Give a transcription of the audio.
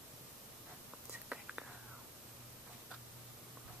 It's a good girl.